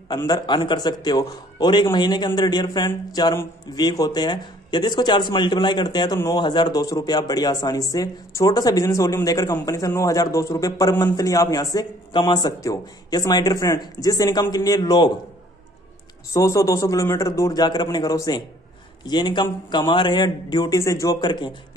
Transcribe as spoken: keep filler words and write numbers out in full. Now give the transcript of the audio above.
अंदर अर्न कर सकते हो। और एक महीने के अंदर डियर फ्रेंड चार वीक होते हैं, यदि इसको चार से मल्टीप्लाई करते हैं तो नौ हजार दो सौ रुपये आप बड़ी आसानी से छोटा सा बिजनेस वॉल्यूम देकर कंपनी से नौ हजार दो सौ रुपये पर मंथली आप यहाँ से कमा सकते हो। Yes my dear friend, जिस इनकम के लिए लोग सौ सौ दो सौ किलोमीटर दूर जाकर अपने घरों से ये इनकम कमा रहे हैं ड्यूटी से जॉब करके।